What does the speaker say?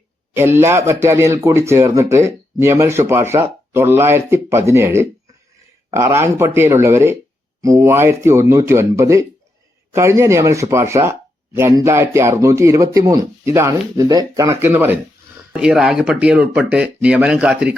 എല്ലാ ബറ്റാലിയനിൽ കൂടി ചേർന്നിട്ട് നിയമന ശുപാർശ 917, റാങ്ക് പട്ടികയിലുള്ളവർ 3109, കഴിഞ്ഞ നിയമന ശുപാർശ 2623. ഇതാണ് ഇതിന്റെ കണക്കെന്ന് പറയുന്നത്. ഈ റാങ്ക് പട്ടികയിൽ ഉൾപ്പെട്ട് നിയമനം കാത്തിരിക്കുന്ന.